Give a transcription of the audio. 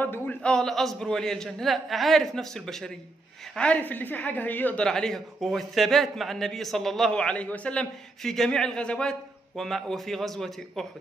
يقول لا أصبر ولي الجنة، لا، عارف نفسه البشرية، عارف اللي في حاجة هيقدر عليها، وهو الثبات مع النبي صلى الله عليه وسلم في جميع الغزوات وفي غزوة أحد.